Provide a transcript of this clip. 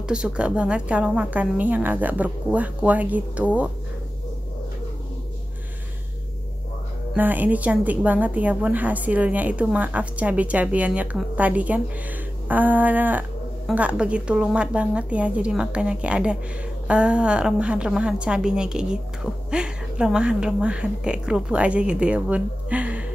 Tuh suka banget kalau makan mie yang agak berkuah-kuah gitu. Nah, ini cantik banget ya bun hasilnya itu. Maaf cabai-cabeannya tadi kan nggak begitu lumat banget ya, jadi makanya kayak ada remahan-remahan cabenya kayak gitu. Remahan-remahan kayak kerupuk aja gitu ya bun.